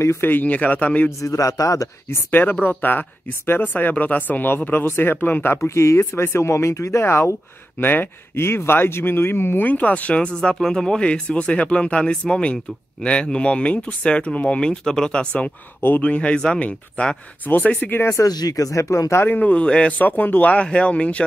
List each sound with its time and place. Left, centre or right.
0.0 s speech: left
0.3 s speech: left
2.8 s speech: left
7.8 s speech: left
8.4 s speech: left
9.7 s speech: left
17.5 s speech: left
17.8 s speech: left
18.7 s speech: left
19.2 s speech: left
20.0 s speech: left
20.5 s speech: left